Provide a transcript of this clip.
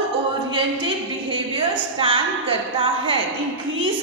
Oriented behaviour stand करता है, increase.